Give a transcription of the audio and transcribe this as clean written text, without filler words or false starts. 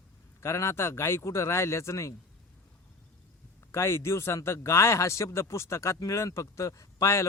कारण आता गाई कुठं राहिल्याच नाही. काही दिवसांत गाय हा शब्द पुस्तकात मिळन, फक्त पाहायला.